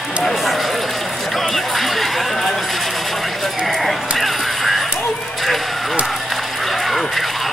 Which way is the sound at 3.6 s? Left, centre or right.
Centre.